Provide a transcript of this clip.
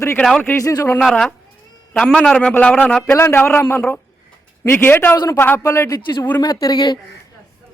ఇక్కడ ఎవరు క్రిస్టియన్స్ ఉన్నారా? రమ్మన్నారు మిమ్మల్ని ఎవరన్నా? పిల్లండి ఎవరు రమ్మన్నారు? మీకు ఏటి అవసరం పాపలేట్లు ఇచ్చేసి ఊరి మీద తిరిగి?